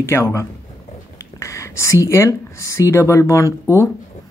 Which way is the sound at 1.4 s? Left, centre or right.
Left.